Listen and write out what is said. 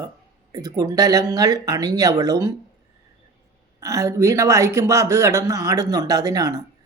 കുണ്ടലങ്ങൾ അണിഞ്ഞവളും, വീണ വായിക്കുമ്പോൾ അത് കിടന്ന് ആടുന്നുണ്ട്, അതിനാണ്.